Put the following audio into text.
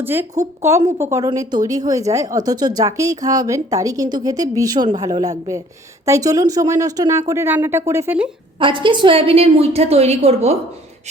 যে খুব কম উপকরণে তৈরি হয়ে যায়, অথচ যাকেই খাওয়াবেন তারই কিন্তু খেতে ভীষণ ভালো লাগবে। তাই চলুন সময় নষ্ট না করে রান্নাটা করে ফেলি। আজকে সয়াবিনের মুইঠা তৈরি করব।